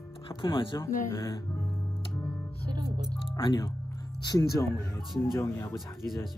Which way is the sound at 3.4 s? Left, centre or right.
Centre.